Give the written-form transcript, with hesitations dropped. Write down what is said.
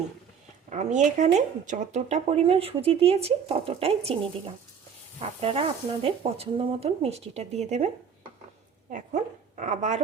আমি এখানে যতটা পরিমাণ সুজি দিয়েছি ততটাই চিনি দিলাম। আপনারা আপনাদের পছন্দ মতন মিষ্টিটা দিয়ে দেবেন। এখন আবারও।